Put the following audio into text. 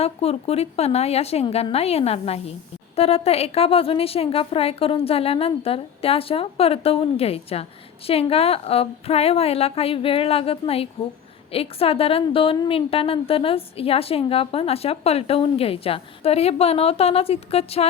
कुरकुरीतपणा या शेंगांना येणार नाही. तर आता एका बाजूने शेंगा फ्राय करून झाल्यानंतर त्या अशा परतवून घ्यायच्या. शेंगा फ्राय व्हायला काही वेळ लागत नाही खूप. एक साधारण 2 मिनिटानंतरच ह्या शेंगा आपण अशा पलटवून घ्यायच्या. तर हे बनवतानाच इतकं छान.